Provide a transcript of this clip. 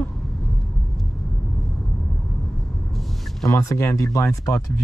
And once again, the blind spot view.